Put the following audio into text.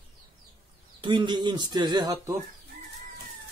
20 inch te ase hat to.